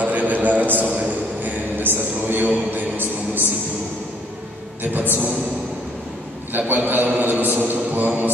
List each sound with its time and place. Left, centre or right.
0.0 s a sound: right
1.4 s a man's voice: right
4.9 s mantra: right
6.5 s mantra: right